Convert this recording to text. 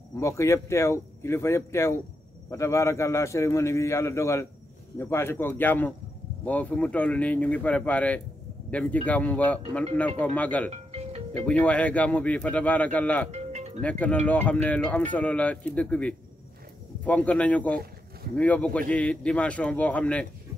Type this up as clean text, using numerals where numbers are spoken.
Mbokk yëpp teew, kilifa yëpp teew. Fa tabarakallah, cérémonie bi Yàlla dogal ñu passé ko jàmm. Boo fi mu toll nii ñu ngi préparé dem ci gàmmu ba man nar ko màggal. Te bu ñu waxee gàmmu bi, fa tabarakallah, nekk na loo xam ne lu am solo la ci dëkk bi. Fonk nañu ko, ñu yóbbu ko ci dimension boo xam ne.